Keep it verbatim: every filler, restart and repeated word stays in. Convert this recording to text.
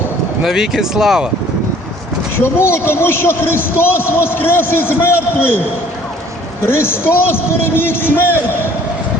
Навіки слава! Чому? Тому що Христос воскрес із мертвих. Христос переміг смерть.